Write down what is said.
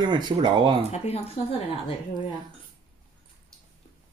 地方也吃不着啊。还配上特色这俩字，是不是？